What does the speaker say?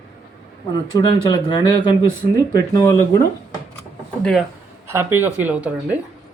మనం చూడడానికి చాలా గ్రాండ్గా కనిపిస్తుంది. పెట్టిన వాళ్ళకు కూడా కొద్దిగా హ్యాపీగా ఫీల్ అవుతారండి.